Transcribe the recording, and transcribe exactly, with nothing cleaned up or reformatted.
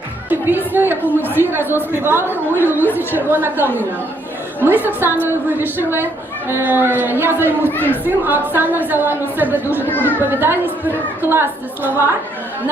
Пісню, яку ми всі разом співали, «Ой, у лузі червона калина». Ми з Оксаною вирішили, е, я займусь цим всім, а Оксана взяла на себе дуже таку відповідальність перекласти слова.